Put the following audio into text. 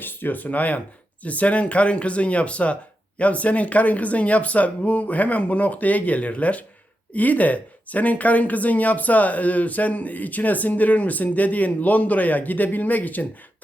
İstiyorsun Ayhan? Senin karın kızın yapsa, ya senin karın kızın yapsa bu hemen bu noktaya gelirler. İyi de senin karın kızın yapsa sen içine sindirir misin dediğin Londra'ya gidebilmek için.